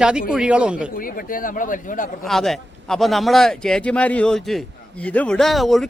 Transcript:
ചതിക്കുഴികളുണ്ട്. അതെ. അപ്പോൾ നമ്മളെ ചേച്ചിമാർ ചോദിച്ച് ഇത് ഇവിടെ ഒഴുക്ക്.